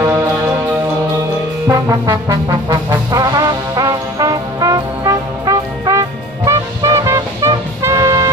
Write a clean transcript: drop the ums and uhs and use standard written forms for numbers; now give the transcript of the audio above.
(no speech)